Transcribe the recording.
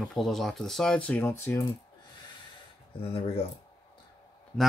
Pull those off to the side so you don't see them. And then there we go. Now